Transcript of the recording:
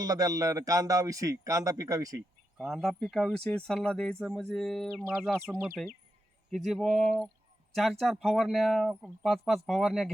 सल्ला द्यायला कांदाविषयी, कांदा पिकाविषयी? कांदा पिकाविषयी सल्ला द्यायचं म्हणजे माझं असं मत आहे की जे बुवा चार चार फवारण्या, पाच पाच फवारण्या.